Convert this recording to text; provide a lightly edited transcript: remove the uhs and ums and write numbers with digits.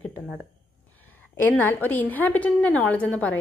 കിട്ടുന്നത്. എന്നാൽ ഒരു ഇൻഹാബിറ്റൻറ്റിന്റെ നോളജ് എന്ന് പറയുന്നത്